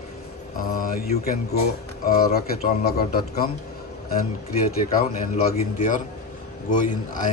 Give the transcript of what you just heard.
You can go rocketunlocker.com and create account and log in there. Go in.